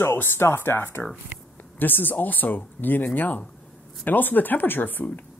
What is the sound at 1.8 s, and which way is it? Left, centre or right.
Speech, left.